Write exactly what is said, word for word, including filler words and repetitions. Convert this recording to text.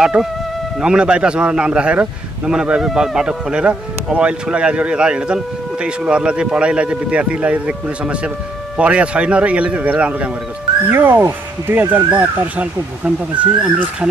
बाटो नमुना बाइपासमा नाम राखेर नमुना बाइपास बाटो खोलेर अब अहिले ठुला गाडीहरू यता हिँड्छन्, उता स्कुलहरूलाई चाहिँ पढाइलाई चाहिँ विद्यार्थीलाई चाहिँ कुनै समस्या परेको छैन र यसले चाहिँ धेरै राम्रो काम गरेको छ। यो दुई हजार बहत्तर सालको भूकम्पपछि हाम्रो खाना।